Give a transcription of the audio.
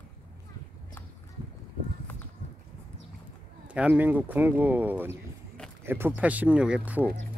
대한민국 공군 F-86 F.